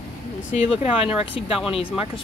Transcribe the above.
See, look at how anorexic that one is.